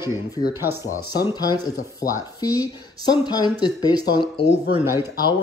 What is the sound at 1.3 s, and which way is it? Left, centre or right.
Speech, centre.